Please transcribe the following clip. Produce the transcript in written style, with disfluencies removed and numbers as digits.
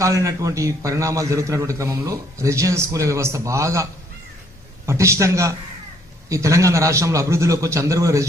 రకాలైనటువంటి పరిణామాలు జరుగుతున్నటువంటి క్రమంలో రెసిడెన్షియల్ స్కూల్ వ్యవస్థ బాగా పటిష్టంగా ఈ తెలంగాణ రాష్ట్రంలో అభివృద్ధిలోకి వచ్చి అందరూ కూడా.